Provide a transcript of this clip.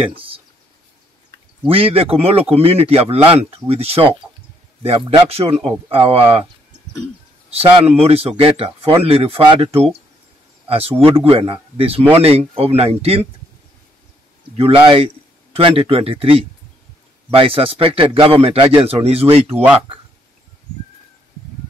We, the Komolo community, have learned with shock the abduction of our son Maurice Ogeta, fondly referred to as Wuod Gwena, this morning of 19th July 2023 by suspected government agents on his way to work.